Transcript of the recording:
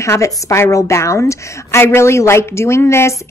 Have it spiral bound. I really like doing this.